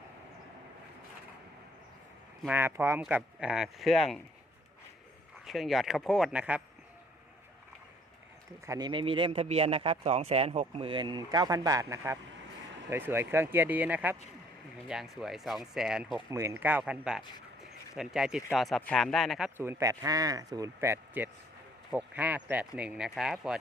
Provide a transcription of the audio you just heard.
มาพร้อมกับเครื่องหยอดข้าวโพดนะครับ คันนี้ไม่มีเล่มทะเบียนนะครับ 269,000 บาทนะครับ สวยๆ เครื่องเกียร์ดีนะครับ ยางสวย 269,000 บาท สนใจติดต่อสอบถามได้นะครับ 085 087 6581 นะครับ